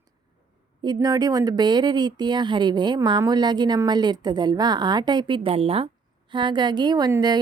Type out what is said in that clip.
ಇದು ನೋಡಿ, ಒಂದು ಬೇರೆ ರೀತಿಯ ಹರಿವೆ, ಮಾಮೂಲಾಗಿ ನಮ್ಮಲ್ಲಿ ಇರ್ತದಲ್ವ ಆ ಟೈಪ್ ಇದ್ದಲ್ಲ. ಹಾಗಾಗಿ ಒಂದು.